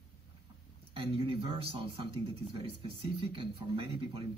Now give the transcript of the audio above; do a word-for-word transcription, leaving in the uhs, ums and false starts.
And universal, something that is very specific and for many people.